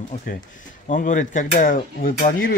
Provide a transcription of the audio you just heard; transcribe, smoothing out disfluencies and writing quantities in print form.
Окей. Он говорит, когда вы планируете.